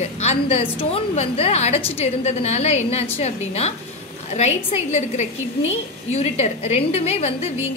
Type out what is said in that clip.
அந்த ஸ்டோன் வந்து அடைச்சிட்டு இருந்ததுனால என்னாச்சு அப்படின்னா, ரைட் சைடில் இருக்கிற கிட்னி, யூரிட்டர் ரெண்டுமே வந்து வீங்கி.